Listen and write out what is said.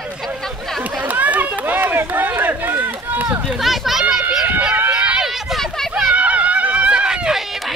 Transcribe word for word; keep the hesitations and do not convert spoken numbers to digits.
Vai, vai, vai, vira, vira, vira! Vai, vai, vai! Você vai cair, vai.